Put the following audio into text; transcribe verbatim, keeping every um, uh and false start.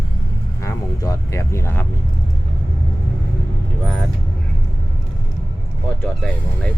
หาหมองจอดแถบนี้แหละครับนี่ ที่ว่า พอจอดได้หมองไหน